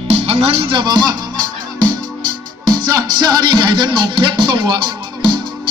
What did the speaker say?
ꯈꯪꯍꯟꯖꯕ ꯑꯃ, ꯆꯥꯛ ꯆꯥꯔꯤꯉꯩꯗ ꯅꯣꯛꯐꯦꯠ ꯇꯧꯕ꯫